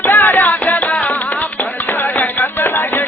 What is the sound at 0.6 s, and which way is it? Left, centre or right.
Music, left.